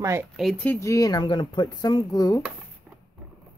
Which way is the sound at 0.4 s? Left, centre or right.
Centre.